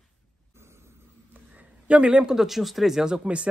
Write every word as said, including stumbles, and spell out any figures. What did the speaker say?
E eu me lembro quando eu tinha uns treze anos, eu comecei